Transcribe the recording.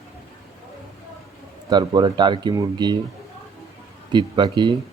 তারপরে টার্কি মুরগি, তিত পাখি।